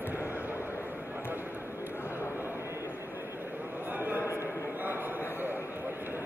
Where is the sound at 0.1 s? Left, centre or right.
Right.